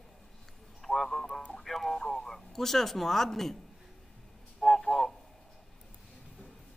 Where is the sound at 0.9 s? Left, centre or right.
Centre.